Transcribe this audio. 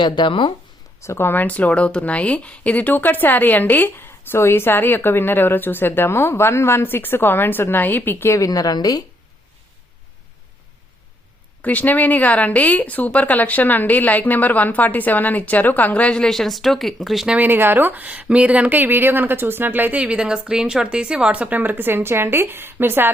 చేద్దాము. So comments load అవుతున్నాయి. ఇది టూ కట్ శారీ అండి. సో ఈ శారీ యొక్క విన్నర్ ఎవరో చూసేద్దాము. 116 కామెంట్స్ ఉన్నాయి. పికే విన్నర్ అండి కృష్ణవేణి గారండి. సూపర్ కలెక్షన్ అండి. లైక్ నెంబర్ 147 అని ఇచ్చారు. కంగ్రాచులేషన్స్ టు కృష్ణవేణి గారు. మీరు కనుక ఈ వీడియో కనుక చూసినట్లయితే ఈ విధంగా స్క్రీన్ షాట్ తీసి వాట్సాప్ నెంబర్కి సెండ్ చేయండి. మీరు శారీ.